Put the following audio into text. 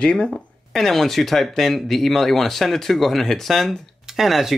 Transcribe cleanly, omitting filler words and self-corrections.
Gmail. And then once you typed in the email that you want to send it to, go ahead and hit send. And as you